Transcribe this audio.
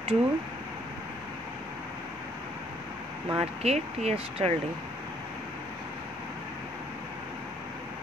To market yesterday.